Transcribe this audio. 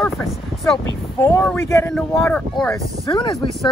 So before we get in the water, or as soon as we